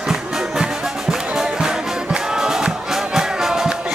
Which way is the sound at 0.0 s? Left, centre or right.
Centre.